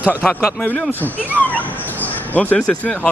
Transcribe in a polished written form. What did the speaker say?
Takla atmayı biliyor musun? Biliyorum. Oğlum senin sesini.